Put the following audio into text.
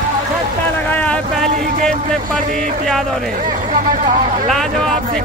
छक्का लगाया है पहली ही गेंद पे प्रदीप यादव ने, लाजवाब।